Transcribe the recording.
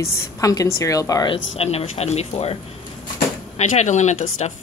These pumpkin cereal bars. I've never tried them before. I tried to limit the stuff.